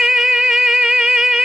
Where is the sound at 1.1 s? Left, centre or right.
Centre.